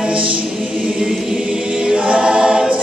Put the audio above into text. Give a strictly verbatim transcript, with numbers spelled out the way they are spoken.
She.